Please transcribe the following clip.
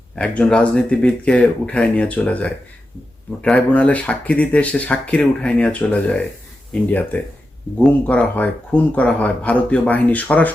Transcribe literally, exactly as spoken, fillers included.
একজন রাজনীতিবিদকে উঠায় নিয়ে চলে যায়, ট্রাইব্যুনালে সাক্ষী দিতে এসে সাক্ষীরে উঠায় নিয়ে চলে যায় ইন্ডিয়াতে, গুম করা হয়, খুন করা হয়, ভারতীয় বাহিনী সরাসরি।